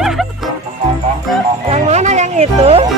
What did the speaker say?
Yang mana yang itu?